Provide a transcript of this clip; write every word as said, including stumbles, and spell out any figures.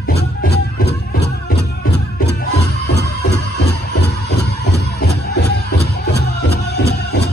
(no speech)